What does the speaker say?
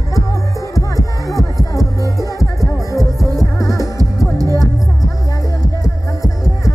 เก่าคิดฮอดแลฮอดเจ้ามีเพียงเจ้าอยู่สุยามคนเดือนสามอย่าลืมเด้อคำสัญญา